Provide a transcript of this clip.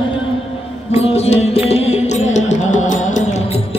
भुजगेन्द्रहारं।